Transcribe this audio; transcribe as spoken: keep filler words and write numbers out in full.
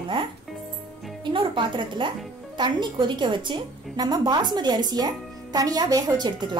இன்னொரு பாத்திரத்தில் தண்ணி கொதிக்க வச்சு நம்ம பாஸ்மதி அரிசியை தனியாக வேக வச்சு எடுத்துக்கலாம்.